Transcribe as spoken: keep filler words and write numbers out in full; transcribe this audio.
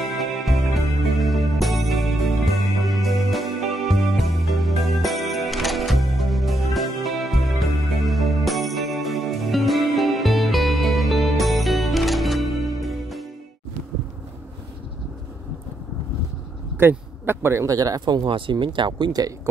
Kênh Đất Bà Rịa Vũng Tàu Giá Rẻ Phong Hòa xin mến chào quý anh chị.